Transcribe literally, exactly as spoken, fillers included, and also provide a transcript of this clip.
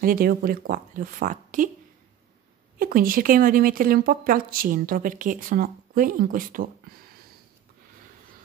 Vedete, io pure qua li ho fatti e quindi cercheremo di metterli un po' più al centro perché sono qui in questo.